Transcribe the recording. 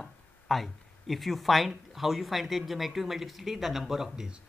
I. If you find, how you find the geometric multiplicity, the number of this.